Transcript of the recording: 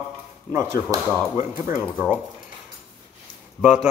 I'm not sure where Dot went. Come here, little girl. But